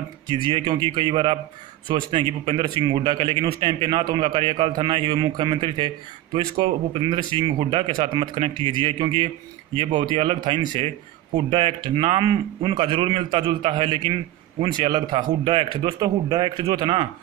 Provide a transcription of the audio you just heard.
कीजिए, क्योंकि कई बार आप सोचते हैं कि भूपेंद्र सिंह हुड्डा का, लेकिन उस टाइम पे ना तो उनका कार्यकाल था ना ही वे मुख्यमंत्री थे, तो इसको भूपेंद्र सिंह हुड्डा के साथ मत कनेक्ट कीजिए क्योंकि ये बहुत ही अलग था इनसे। हुड्डा एक्ट नाम उनका ज़रूर मिलता जुलता है लेकिन उनसे अलग था हुड्डा एक्ट। दोस्तों हुड्डा एक्ट जो था ना,